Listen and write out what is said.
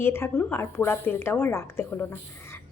থাকলো, আর পোড়া তেলটাও আর রাখতে হলো না।